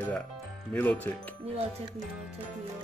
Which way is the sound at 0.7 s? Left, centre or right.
Centre.